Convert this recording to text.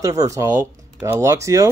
The reverse holo. Got Luxio.